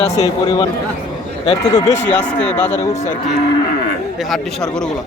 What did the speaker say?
আছে এই পরিমাণ, এর থেকে বেশি আজকে বাজারে উঠছে আর কি এই হাড্ডি সার গরুগুলো।